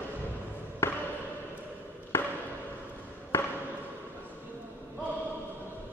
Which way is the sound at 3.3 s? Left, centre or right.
Left.